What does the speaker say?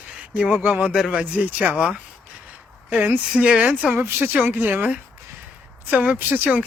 Nie mogłam oderwać z jej ciała. Więc nie wiem, co my przyciągniemy. Co my przyciągniemy.